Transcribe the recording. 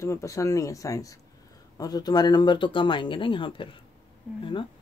तुम्हें पसंद नहीं है साइंस, और तो तुम्हारे नंबर तो कम आएंगे ना यहाँ फिर, है ना?